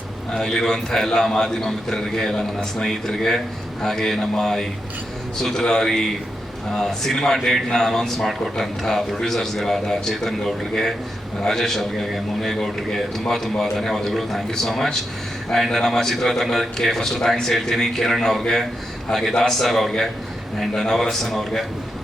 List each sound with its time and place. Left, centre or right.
0.3 s a man's voice: centre